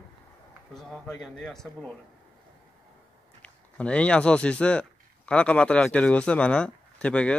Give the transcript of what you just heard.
O'zi xohlagandek yasab bo'laveradi. Mana eng asosiysi, qanaqa material kerak bo'lsa, mana tepaga.